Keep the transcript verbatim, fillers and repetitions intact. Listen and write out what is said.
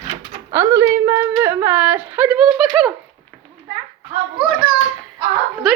Anıl Eymen ve Ömer. Hadi bulun bakalım. Burada. Dur.